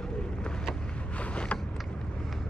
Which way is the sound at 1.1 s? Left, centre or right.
Left.